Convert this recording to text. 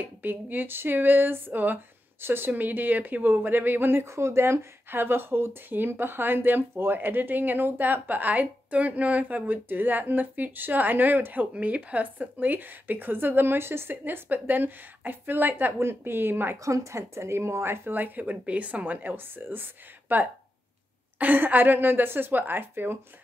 Big YouTubers or social media people, whatever you want to call them, have a whole team behind them for editing and all that, but I don't know if I would do that in the future. I know it would help me personally because of the motion sickness, but then I feel like that wouldn't be my content anymore. I feel like it would be someone else's, but I don't know, that's just what I feel.